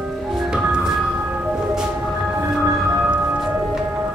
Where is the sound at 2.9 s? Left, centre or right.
Centre.